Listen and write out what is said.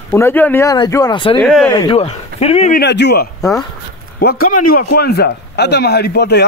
Unajua ni yeye anajua na Salini pia anajua. Si mimi najua. Ha? Kama ni wa kwanza hata mahali pote.